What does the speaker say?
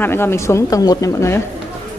Hai mẹ con mình xuống tầng 1 này mọi người ơi.